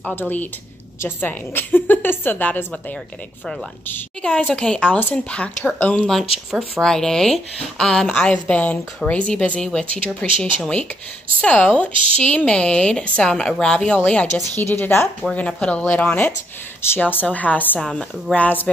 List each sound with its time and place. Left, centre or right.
0.1 s a woman's voice: left
4.2 s speech: left
6.0 s speech: centre
8.3 s speech: left
14.0 s speech: left
14.6 s speech: left
15.3 s a woman's voice: left
17.7 s speech: centre
18.3 s a woman's voice: left